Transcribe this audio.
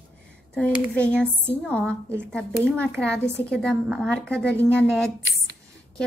Então, ele vem assim, ó, ele tá bem lacrado. Esse aqui é da marca da linha Neds, que é